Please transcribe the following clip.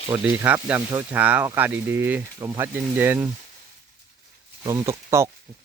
สวัสดีครับยามเช้าเช้าๆอากาศดีๆ ลมพัดเย็นๆ ลมตกตก